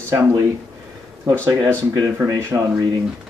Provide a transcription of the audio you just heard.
Assembly. Looks like it has some good information on reading.